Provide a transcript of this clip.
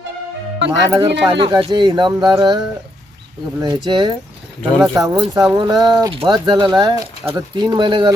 महानगरपालिकाचे इनामदार आपलं ह्याचे त्यांना सांगून सांगून बस झालेला आहे. आता 3 महिने झाले.